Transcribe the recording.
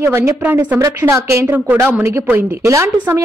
వన్యప్రాణి సంరక్షణ కేంద్రం కూడా మునిగిపోయింది. ఇలాంటి సమయంలో